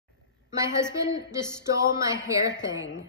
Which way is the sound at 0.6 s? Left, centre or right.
Centre.